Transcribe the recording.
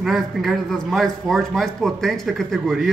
Né? A espingarda das mais fortes, mais potentes da categoria.